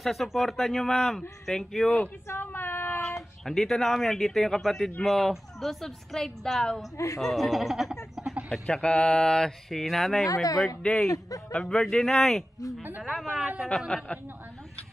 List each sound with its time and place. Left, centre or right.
0.0 s a woman's voice: centre
2.2 s a sound: left
3.4 s a woman's voice: centre
8.6 s speech: centre
10.2 s speech: left
10.8 s speech: centre
11.1 s speech: left
11.6 s a woman's voice: centre
13.3 s speech: centre
13.7 s a woman's voice: centre